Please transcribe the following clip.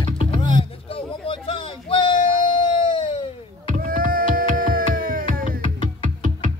All right, let's go one more time. Way! Way!